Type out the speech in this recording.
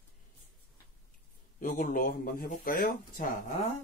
요걸로 한번 해볼까요? 자,